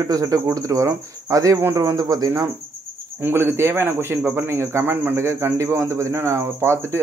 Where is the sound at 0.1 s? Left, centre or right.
Right.